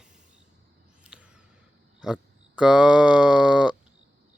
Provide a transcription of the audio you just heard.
아까.